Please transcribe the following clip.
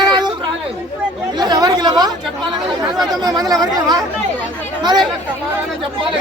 పిల్లలు ఎవరికి లేవా? 49 మందిలో ఎవరికి లేవా మరి?